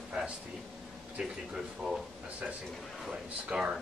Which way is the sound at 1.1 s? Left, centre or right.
Centre.